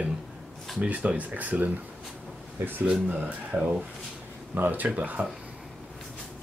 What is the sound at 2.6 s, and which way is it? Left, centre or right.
Speech, right.